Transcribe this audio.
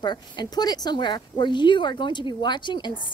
And put it somewhere where you are going to be watching and